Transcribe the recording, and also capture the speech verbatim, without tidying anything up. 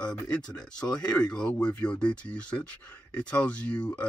um, internet. So here we go with your data usage. It tells you. Uh,